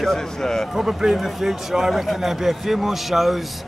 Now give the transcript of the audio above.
Probably in the future, I reckon there'll be a few more shows.